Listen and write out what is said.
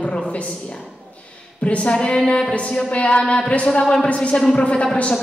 Profezia. Presaren presiopean, preso dagoen presbiziadun profeta preso.